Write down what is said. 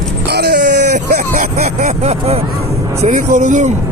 Hadi. Seni korudum.